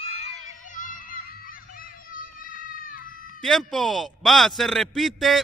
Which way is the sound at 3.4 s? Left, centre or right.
Centre.